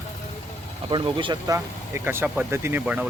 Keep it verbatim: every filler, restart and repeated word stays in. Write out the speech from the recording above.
आपण बघू शकता हे कशा पद्धतीने बनवलं.